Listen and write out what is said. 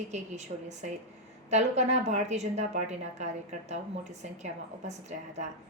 કે કિશોરી સહિત તાલુકાના ભારતીય જનતા પાર્ટીના કાર્યકર્તાઓ મોટી સંખ્યામાં ઉપસ્થિત રહ્યા હતા.